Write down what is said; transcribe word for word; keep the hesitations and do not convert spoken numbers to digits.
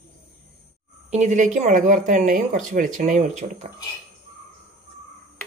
ഇനി ഇതിലേക്ക് മുളക് വറുത്ത എണ്ണയും കുറച്ച് വെളിച്ചെണ്ണയും ഒഴിച്ചു കൊടുക്കാം.